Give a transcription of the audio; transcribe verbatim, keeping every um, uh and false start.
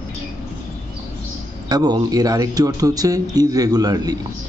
এবং এর আরেকটি অর্থ হচ্ছে ইররেগুলারলি।